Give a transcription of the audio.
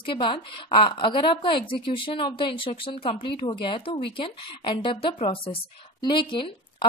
उसके बाद अगर आपका execution of the instruction complete हो गया है तो we can end up the process. लेकिन